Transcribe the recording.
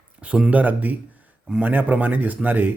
सुंदर अगदी मण्याप्रमाणे दिसणारे.